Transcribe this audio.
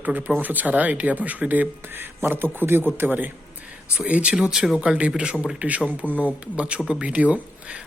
ডক্টরের পরামর্শ ছাড়া এটি আপনার শরীরে মারাত্মক ক্ষতিও করতে পারে। সো এই ছিল হচ্ছে রোকাল ডিভিটা সম্পর্কে একটি সম্পূর্ণ বা ছোট ভিডিও।